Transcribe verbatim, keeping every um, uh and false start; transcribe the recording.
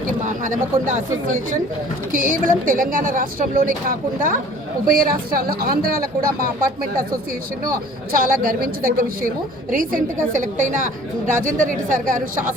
మా హనుమకొండ అసోసియేషన్ కేవలం తెలంగాణ రాష్ట్రంలోనే కాకుండా ఉభయ రాష్ట్రాల్లో, ఆంధ్రాలో కూడా మా అపార్ట్మెంట్ అసోసియేషన్ చాలా గర్వించదగ్గ విషయము. రీసెంట్గా సెలెక్ట్ అయిన రాజేందర్ రెడ్డి సార్ గారు.